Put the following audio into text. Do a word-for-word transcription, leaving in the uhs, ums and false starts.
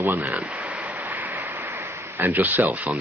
One hand, and yourself on